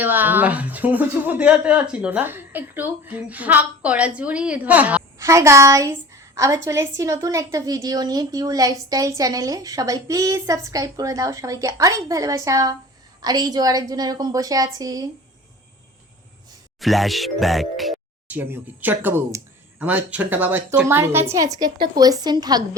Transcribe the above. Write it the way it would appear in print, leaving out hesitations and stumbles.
দেওয়া, না, চুমু চুমু দেওয়া টেওয়া ছিল না, একটু কিন্তু হাক করা, জড়িয়ে ধরা। হাই গাইস, আবার চলে এসেছি নতুন একটা ভিডিও নিয়ে পিউ লাইফস্টাইল চ্যানেলে। সবাই প্লিজ সাবস্ক্রাইব করে দাও, সবাইকে অনেক ভালোবাসা। আর এই যে আরেকজন এরকম বসে আছি। Flashback. আমি ওকে চটকাবো, আমার ছোট্ট বাবা। তোমার কাছে আজকে একটা কোয়েশ্চেন থাকবে।